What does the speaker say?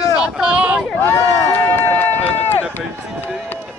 Tu l'as pas eu.